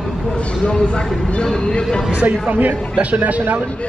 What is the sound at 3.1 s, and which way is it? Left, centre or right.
Speech, right.